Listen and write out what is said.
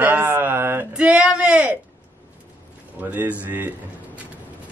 Damn it! What is it?